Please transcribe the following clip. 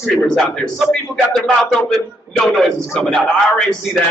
Screamers out there. Some people got their mouth open, no noises coming out. I already see that.